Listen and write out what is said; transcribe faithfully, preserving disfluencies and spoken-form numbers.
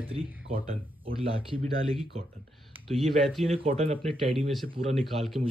Vetri cotton और lucky भी डालेगी कॉटन। तो ये वैत्री ने कॉटन अपने टेडी में से पूरा निकाल के मुझे।